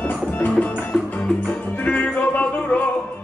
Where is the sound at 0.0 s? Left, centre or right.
Left.